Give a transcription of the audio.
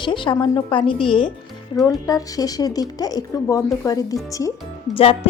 সামান্য পানি দিয়ে রোলটার শেষের দিকটা একটু বন্ধ করে দিচ্ছি, যাতে